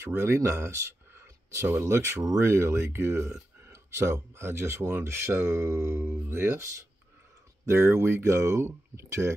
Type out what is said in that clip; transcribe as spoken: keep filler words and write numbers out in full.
It's really nice. So it looks really good. So I just wanted to show this. There we go. Check.